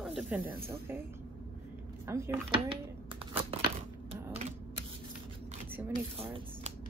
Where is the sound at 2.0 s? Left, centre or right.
Centre.